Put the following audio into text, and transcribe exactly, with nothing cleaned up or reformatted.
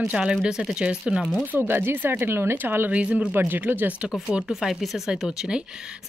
చాలా వీడియోస్ అయితే చేస్తున్నాము. సో గజీ సాటిన్లోనే చాలా రీజనబుల్ బడ్జెట్లో జస్ట్ ఒక four to five pieces అయితే వచ్చినాయి.